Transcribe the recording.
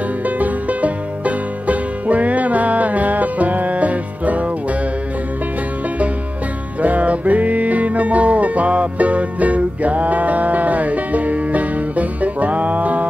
When I have passed away, there'll be no more Papa to guide you from.